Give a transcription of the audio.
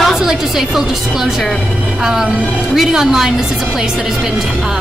I'd also like to say, full disclosure, reading online, this is a place that has been